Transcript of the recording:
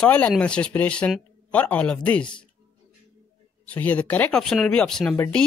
Soil animals respiration, or all of these. So here the correct option will be option number D,